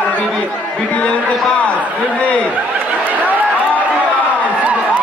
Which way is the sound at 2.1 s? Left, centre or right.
Left.